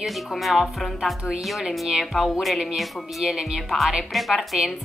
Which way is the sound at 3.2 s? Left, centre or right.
Centre.